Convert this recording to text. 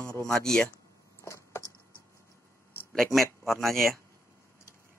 Rumadi ya. Black matte warnanya ya.